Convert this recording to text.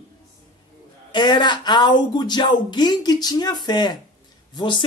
Era algo de alguém que tinha fé. Você